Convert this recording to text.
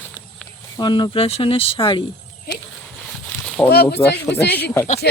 অন্নপ্রাশনের sari. অন্নপ্রাশনের sari.